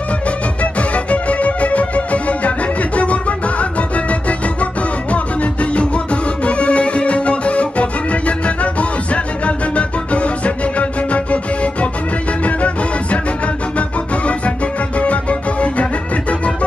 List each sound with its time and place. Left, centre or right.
0.6 s music: left